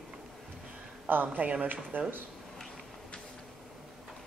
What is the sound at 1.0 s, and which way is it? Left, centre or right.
Speech, right.